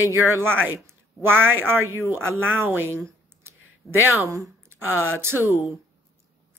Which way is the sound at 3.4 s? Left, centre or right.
Right.